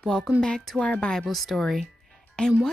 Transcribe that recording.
Welcome back to our Bible story. And what